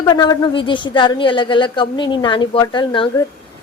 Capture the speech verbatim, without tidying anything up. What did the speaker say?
બનાવટનો વિદેશી દારૂની અલગ અલગ કંપનીની નાની બોટલ નંગ.